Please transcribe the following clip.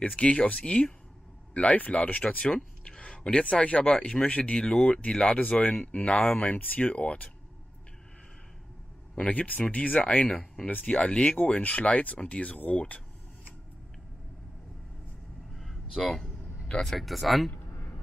Jetzt gehe ich aufs i, Live-Ladestation. Und jetzt sage ich aber, ich möchte die Ladesäulen nahe meinem Zielort. Und da gibt es nur diese eine. Und das ist die Allego in Schleiz und die ist rot. So, da zeigt das an.